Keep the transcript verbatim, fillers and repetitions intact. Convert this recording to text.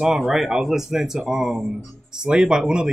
Song, right? I was listening to um Slave by Uno.